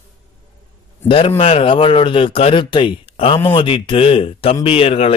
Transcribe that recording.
தர்மர் அவளது கருத்தை ஆமோதித்து தம்பியர்களை